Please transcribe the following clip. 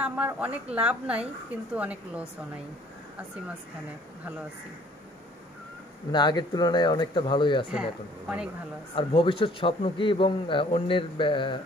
আমার অনেক লাভ নাই, কিন্তু অনেক লসও নাই, আছি মাঝখানে, ভালো আছি। মানে আগের তুলনায় অনেকটা ভালোই আছেন এখন। অনেক ভালো আছি। আর ভবিষ্যৎ স্বপ্ন কি এবং অন্যের